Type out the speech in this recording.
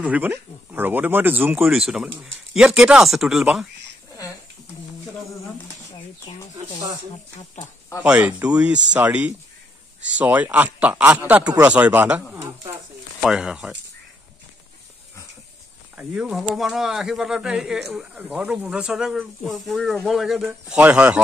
ধৰিবনে? ৰ'ব দে, মই এইটো জুম কৰি লৈছোঁ। তাৰমানে ইয়াত কেইটা আছে টোটেল বাঁহ? হয়, 2, 4, 6, 8টা, 8টা টুকুৰা চৰি বাঁহ না? হয়। আজিও ভগৱানৰ আশীৰ্বাদতে ঘৰটো মুধচতে পৰি ৰ'ব লাগে দে। হয়।